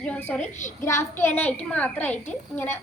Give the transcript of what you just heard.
Graft ചെയ്യാനായിട്ട് മാത്രമായിട്ട് ഇങ്ങനെ.